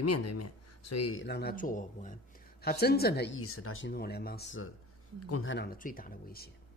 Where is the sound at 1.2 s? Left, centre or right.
Left.